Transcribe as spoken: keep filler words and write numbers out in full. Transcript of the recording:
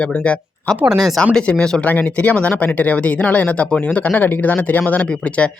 விடுங்க. அப்போ உடனே சாமுண்டீஸ்வரியுமே சொல்கிறாங்க, நீ தெரியாம தானே பண்ணிட்டு ரேவதி, இதனால என்ன தப்பு, நீ வந்து கண்ணை கட்டிக்கிட்டு தானே தெரியாம தானே போய் பிடிச்ச.